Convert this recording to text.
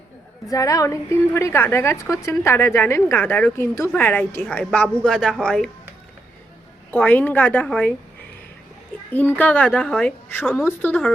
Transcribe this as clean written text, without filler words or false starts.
যারা অনেক দিন ধরে গাঁদা গাছ করছেন তারা জানেন গাঁদারও কিন্তু ভ্যারাইটি হয়। বাবু গাঁদা হয়, কয়েন গাঁদা হয়, ইনকা গাঁদা হয়, সমস্ত ধরনের।